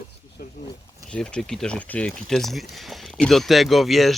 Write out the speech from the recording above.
Żywczyki to żywczyki. To jest. I do tego wjeżdża.